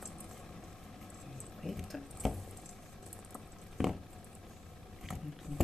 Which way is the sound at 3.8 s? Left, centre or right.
Centre.